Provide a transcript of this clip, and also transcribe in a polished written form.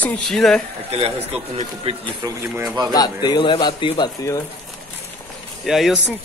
Senti, né? Aquele arroz que eu comi com peito de frango de manhã valeu. Bateu, né? Bateu, bateu, né? E aí eu senti.